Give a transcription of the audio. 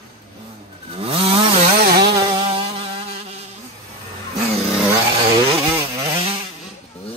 (no speech)